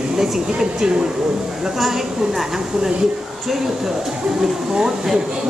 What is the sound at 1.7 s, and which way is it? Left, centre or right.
Speech, centre.